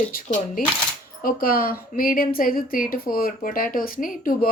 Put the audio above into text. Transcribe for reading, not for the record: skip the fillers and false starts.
తెచ్చుకోండి. ఒక medium size 3 to 4 పొటాటోస్ని 2.